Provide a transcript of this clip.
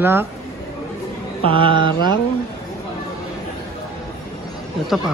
Parang ito.